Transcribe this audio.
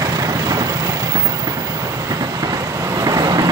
(no speech)